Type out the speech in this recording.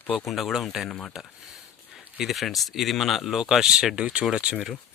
పోకుండా కూడా ఉంటాయన్నమాట. ఇది ఫ్రెండ్స్, ఇది మన లో కాస్ట్ షెడ్ చూడొచ్చు మీరు.